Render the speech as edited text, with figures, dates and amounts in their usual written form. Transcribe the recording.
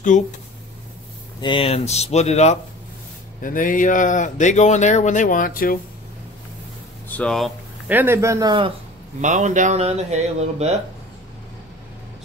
Scoop and split it up, and they go in there when they want to. So, and they've been mowing down on the hay a little bit.